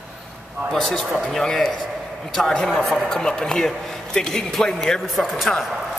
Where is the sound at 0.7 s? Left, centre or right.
Centre.